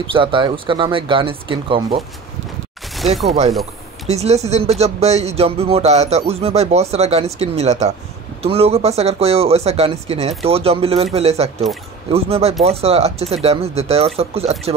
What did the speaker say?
Tips आता है, उसका नाम है gun skin combo. देखो भाई लोग, पिछले सीजन पे जब भाई ज़ॉम्बी मोड आया था उसमें भाई बहुत सारा गन स्किन मिला था। तुम लोगों के पास अगर कोई ऐसा गन स्किन है तो वो ज़ॉम्बी लेवल पे ले सकते हो। उसमें भाई बहुत सारा अच्छे से डैमेज देता है और सब कुछ अच्छे।